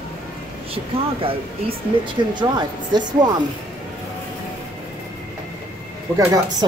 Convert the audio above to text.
Chicago, East Michigan Drive. It's this one. We're going to go up.